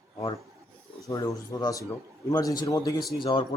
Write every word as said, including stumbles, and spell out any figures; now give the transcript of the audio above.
আমার শরীরে অসুস্থতা ছিল, ইমার্জেন্সির মধ্যে গেছি, যাওয়ার পর।